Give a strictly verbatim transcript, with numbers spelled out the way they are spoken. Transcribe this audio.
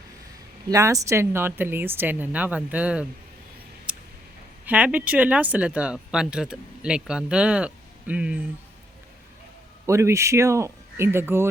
Last and not the least என்னென்னா வந்து ஹேபிச்சுவலாக சிலதை பண்ணுறது. லைக் வந்து ம், ஒரு விஷயம் இந்த கோல்.